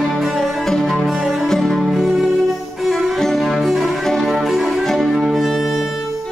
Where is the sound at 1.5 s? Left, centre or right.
Centre.